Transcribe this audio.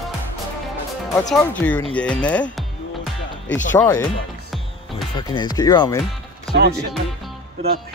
I told you you wouldn't get in there. He's trying. Oh, he fucking is. Get your arm in. Oh, shit.